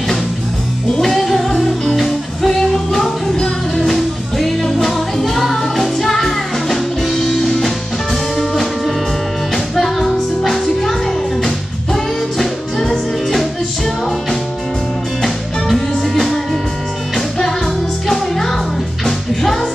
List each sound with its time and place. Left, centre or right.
1.0 s music: centre
3.3 s music: centre
3.8 s music: centre
15.2 s music: centre